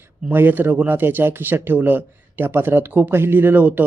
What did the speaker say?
मयत रघुनाथ याच्या खिशात ठेवलं. त्या पत्रात खूप काही लिहिलेलं होतं.